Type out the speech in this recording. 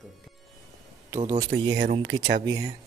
तो दोस्तों ये है रूम की चाबी है।